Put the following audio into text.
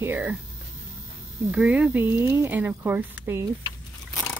Here. Groovy, and of course space.